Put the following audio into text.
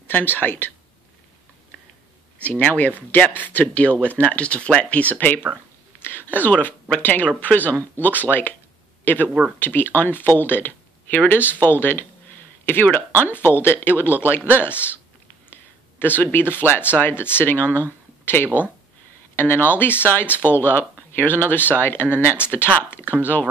Times height. See, now we have depth to deal with, not just a flat piece of paper. This is what a rectangular prism looks like if it were to be unfolded. Here it is folded. If you were to unfold it, it would look like this. This would be the flat side that's sitting on the table. And then all these sides fold up. Here's another side, and then that's the top that comes over.